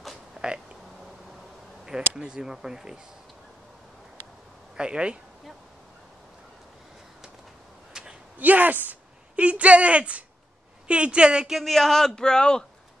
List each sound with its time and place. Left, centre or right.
0.0 s a sound: centre
1.9 s speech: centre
4.7 s a woman's voice: centre
7.9 s a sound: centre
8.4 s speech: right
9.3 s a woman's voice: right
11.4 s speech: centre
11.7 s speech: centre